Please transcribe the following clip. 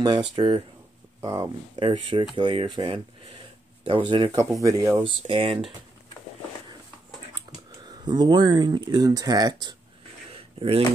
Coolmaster air circulator fan that was in a couple videos, and the wiring is intact. Everything